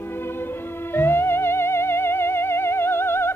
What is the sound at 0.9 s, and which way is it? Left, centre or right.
Music, left.